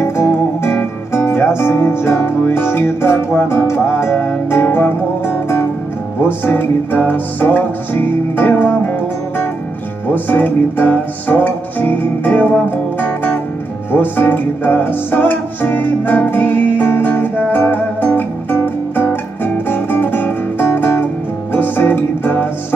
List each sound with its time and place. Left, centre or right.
0.0 s music: left
10.2 s music: left
13.9 s music: left